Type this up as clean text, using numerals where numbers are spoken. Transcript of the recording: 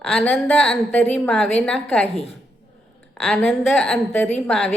आनंद अंतरी मावेना काही, आनंद अंतरी मावे.